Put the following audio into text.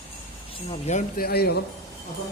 Şimdi abi yarım litreyi ayıralım.